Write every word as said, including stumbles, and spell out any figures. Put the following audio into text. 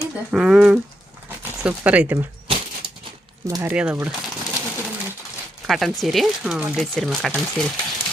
ಹ್ಞೂ, ಸೂಪರ್ ಐತಮ್ಮ, ಭಾರಿ ಅದ ಬಿಡು. ಕಾಟನ್ ಸೀರೆ. ಹ್ಞೂ, ಬೇಸಿರಮ್ಮ ಕಾಟನ್ ಸೀರೆ.